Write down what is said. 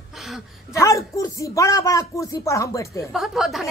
हर कुर्सी, बड़ा बड़ा कुर्सी पर हम बैठते हैं। बहुत बहुत धन्यवाद।